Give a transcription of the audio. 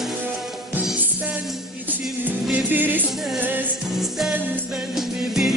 Sen içimde bir ses, sen bende bir.